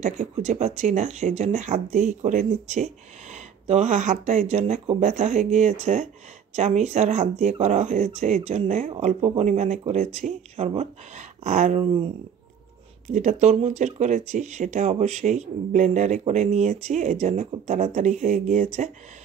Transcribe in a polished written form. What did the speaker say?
এটাকে খুঁজে পাচ্ছি না, সেই জন্য হাত দিয়েই করে নিচ্ছি। তো হাতটা এর জন্য খুব ব্যথা হয়ে গিয়েছে, চামিচ আর হাত দিয়ে করা হয়েছে, এর জন্যে অল্প পরিমাণে করেছি শরবত। আর যেটা তরমুজের করেছি সেটা অবশ্যই ব্লেন্ডারে করে নিয়েছি, এর জন্য খুব তাড়াতাড়ি হয়ে গিয়েছে।